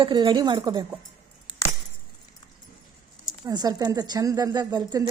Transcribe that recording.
Ready ಮಾಡ್ಕೋಬೇಕು. ಒಂದು ಸ್ವಲ್ಪ ಎಂತ ಚಂದಂದ ಬಲ್ತಿಂದ.